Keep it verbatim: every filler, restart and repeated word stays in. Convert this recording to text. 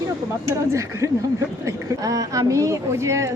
এরকম আপনারাও যা করেন আমরাও তাই করি। আহ, আমি ওই যে।